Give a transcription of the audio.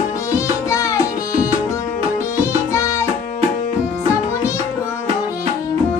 যায় রে গুনগুনিয়ে যায়, তোর স্বপ্নে ভ্রমরে।